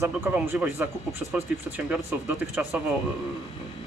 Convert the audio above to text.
Zablokował możliwość zakupu przez polskich przedsiębiorców dotychczasowo.